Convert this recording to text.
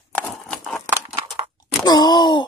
No!